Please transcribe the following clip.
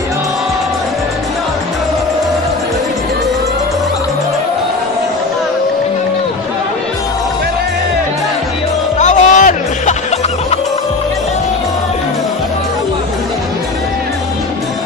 Tawon.